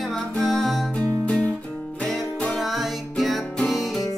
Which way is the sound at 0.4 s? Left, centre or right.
Centre.